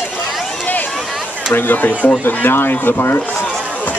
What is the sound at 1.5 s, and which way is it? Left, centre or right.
Speech, left.